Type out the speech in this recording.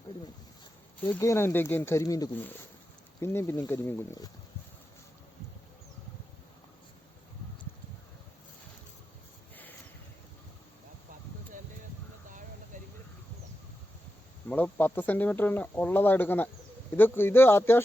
കരിമീൻ again and again കരിമീന്റെ കുഞ്ഞുങ്ങൾ, പിന്നെയും പിന്നെയും കരിമീൻ കുഞ്ഞുങ്ങൾ. നമ്മൾ 10 സെൻറ്റിമീറ്റർ ഉള്ളതാണ് എടുക്കുന്നത്. ഇത് അത്യാവശ്യം.